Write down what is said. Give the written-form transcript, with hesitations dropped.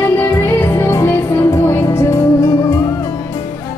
And there is no place I'm going to.